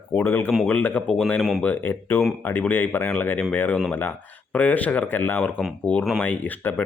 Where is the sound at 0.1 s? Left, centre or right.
Left.